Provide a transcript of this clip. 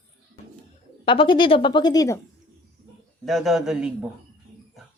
পাপাকে দিয়ে দাও, পাপাকে দিয়ে দাও। দাও দাও দাও, লিখবো।